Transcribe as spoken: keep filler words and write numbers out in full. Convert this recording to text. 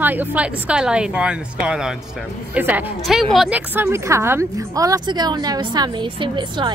You'll fly the Skyline. Flying the Skyline still. Is there? Tell you what, next time we come, I'll have to go on there with Sammy, see what it's like.